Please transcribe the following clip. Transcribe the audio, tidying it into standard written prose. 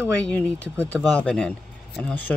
The way you need to put the bobbin in, and I'll show